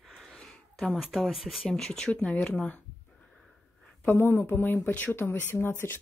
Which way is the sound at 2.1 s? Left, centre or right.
Left.